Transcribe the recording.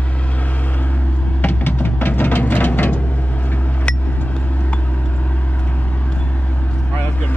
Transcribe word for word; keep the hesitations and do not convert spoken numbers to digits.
All right, that's good.